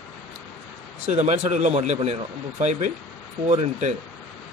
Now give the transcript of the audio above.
So இந்த மைனஸோட உள்ள multiply பண்ணிடுறோம். இப்போ 5 by 4 into.